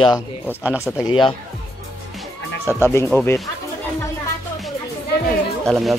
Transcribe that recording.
O anak sa tag-iya. Sa tabing ubit. Alam niyo.